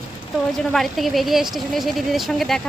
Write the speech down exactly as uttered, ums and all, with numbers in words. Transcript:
তো ওই জন্য বাড়ির থেকে বেরিয়ে স্টেশনে এসে দিদিদের সঙ্গে দেখা।